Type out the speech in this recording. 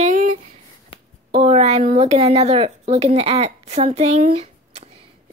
Or I'm looking at something.